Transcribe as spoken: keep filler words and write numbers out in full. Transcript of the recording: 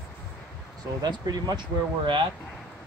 So that's pretty much where we're at.